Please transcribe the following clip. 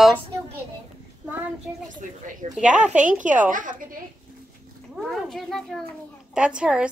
I still get it. Mom, just like Just leave it right here. Yeah, thank you. Yeah, have a good day. Mom, just not gonna let me have that. That's hers.